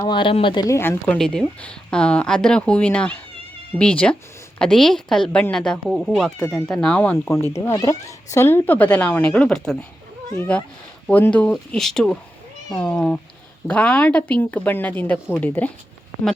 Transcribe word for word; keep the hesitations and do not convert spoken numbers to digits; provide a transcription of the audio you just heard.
ನಾವು ಆರಂಭದಲ್ಲಿ ಅಂದ್ಕೊಂಡಿದ್ದೆವು ಅದರ ಹೂವಿನ ಬೀಜ ಅದೇ ಕಲ್ ಬಣ್ಣದ ಹೂ ಹೂವಾಗ್ತದೆ ಅಂತ ನಾವು ಅಂದ್ಕೊಂಡಿದ್ದೆವು. ಆದರೆ ಸ್ವಲ್ಪ ಬದಲಾವಣೆಗಳು ಬರ್ತದೆ. ಈಗ ಒಂದು ಇಷ್ಟು ಗಾಢ ಪಿಂಕ್ ಬಣ್ಣದಿಂದ ಕೂಡಿದರೆ. ಮತ್ತು.